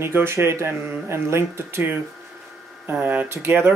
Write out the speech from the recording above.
Negotiate and link the two together.